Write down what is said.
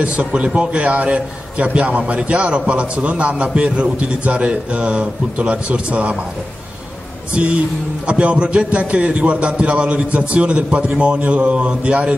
A quelle poche aree che abbiamo a Marechiaro, a Palazzo Donn'Anna, per utilizzare appunto la risorsa da mare. Abbiamo progetti anche riguardanti la valorizzazione del patrimonio di aree.